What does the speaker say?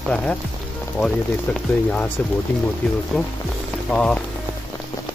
है। और ये देख सकते हैं यहाँ से बोटिंग होती है दोस्तों।